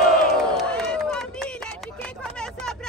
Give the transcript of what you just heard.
Aê, família, de quem começou pra